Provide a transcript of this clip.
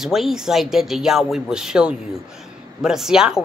Ways like that that Yahweh will show you. But see, I